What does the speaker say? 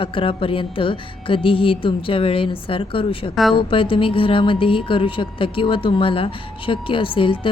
11पर्यंत कधीही तुमच्या वेळेनुसार करू शकता. हा उपाय तुम्ही घरामध्येही करू शकता किंवा तुम्हाला शक्य असेल तर.